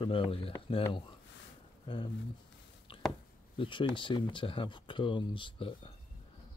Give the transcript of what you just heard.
From earlier. Now, the tree seemed to have cones that